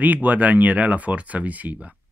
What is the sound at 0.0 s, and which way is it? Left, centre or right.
Speech, right.